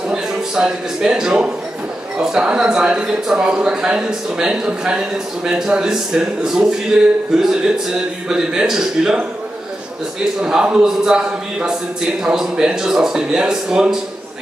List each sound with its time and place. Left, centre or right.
0.1 s a man's voice: centre
10.4 s speech: centre